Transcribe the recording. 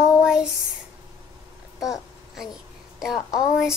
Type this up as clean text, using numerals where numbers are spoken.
Always, but 아니, there are always.